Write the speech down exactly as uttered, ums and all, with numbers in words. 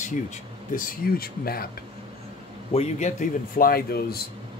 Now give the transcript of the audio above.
Huge, this huge map where you get to even fly those.